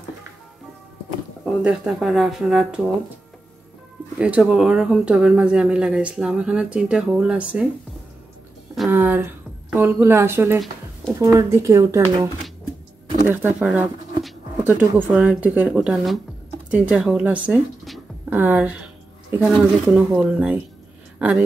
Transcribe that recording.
ও দেখতা পাররা আপনারা টব, এই টব ওরকম টবের মাঝে আমি লাগাইছিলাম। এখানে তিনটা হোল আছে, আর হোলগুলা আসলে উপরের দিকে উঠানো, দেখতা পাররা কতটুকু উপরের দিকে উঠানো, তিনটা হোল আছে। আর এখানের মাঝে কোনো হোল নাই। আর।